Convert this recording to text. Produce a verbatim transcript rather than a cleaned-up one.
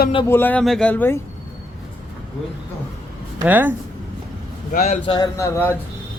તમને બોલાયા મેં ઘાયલભાઈ? હે ઘાયલ શહેરના રાજ.